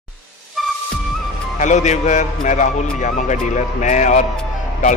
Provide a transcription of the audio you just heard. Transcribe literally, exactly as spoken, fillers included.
Hello Deoghar, मैं Rahul, Yamaha का dealer. मैं और।